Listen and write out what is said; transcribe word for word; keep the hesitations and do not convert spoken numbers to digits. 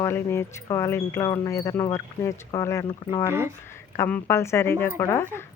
నేర్చుకోవాలి, ఇంట్లో ఉన్న ఏదైనా వర్క్ నేర్చుకోవాలి అనుకున్న వాళ్ళు కంపల్సరీగా కూడా.